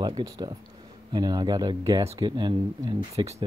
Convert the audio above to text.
That good stuff. And then I got a gasket and fix the